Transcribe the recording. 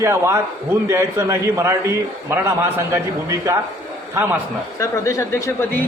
वाद होऊन द्यायचं नाही. मराठा महासंघाची भूमिका ठाम असणार. सर, प्रदेशाध्यक्षपदी.